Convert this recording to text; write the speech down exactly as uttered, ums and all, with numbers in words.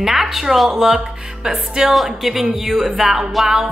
Natural look, but still giving you that wow.